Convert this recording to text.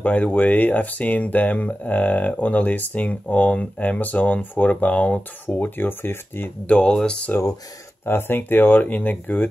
By the way, I've seen them on a listing on Amazon for about $40 or $50, so I think they are in a good